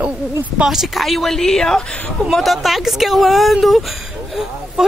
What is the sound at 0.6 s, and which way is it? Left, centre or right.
Speech, centre.